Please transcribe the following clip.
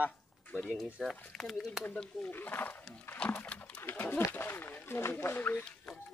Badi ang isa. Sabi ko, dagko.